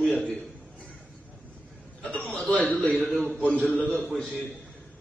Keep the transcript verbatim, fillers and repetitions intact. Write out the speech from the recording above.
ꯌꯥꯗꯦ꯫ ꯑꯗꯨꯝ ꯑꯗꯨꯋꯥꯏꯗ ꯂꯩꯔꯒ ꯀꯣꯟꯁꯤꯜꯂꯒ ꯑꯩꯈꯣꯏꯁꯤ।